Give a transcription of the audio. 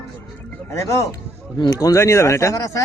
কোন জায়গায় নিয়ে যাবেন এটা?